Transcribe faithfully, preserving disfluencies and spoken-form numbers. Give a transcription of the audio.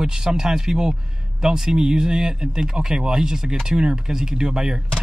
Which sometimes people don't see me using it and think, okay, well, he's just a good tuner because he can do it by ear.